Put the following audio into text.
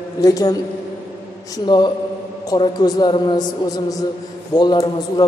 Lekin shundoq qora ko'zlarimiz, o'zimizni bolalarimiz ular.